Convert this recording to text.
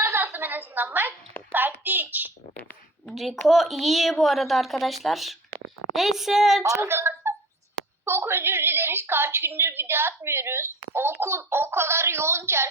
Azalttım en azından bak. Taktik. Rico iyi bu arada arkadaşlar. Neyse çok Arkadaşlar, çok özür dileriz. Kaç gündür video atmıyoruz. Okul o kadar yoğun ki.